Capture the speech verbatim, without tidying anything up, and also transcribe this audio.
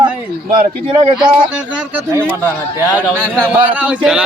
बरं, कितीला घेता? बरं, तुमचे.